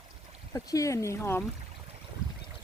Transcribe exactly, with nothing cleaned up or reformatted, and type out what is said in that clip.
ผักชีอันนี้หอม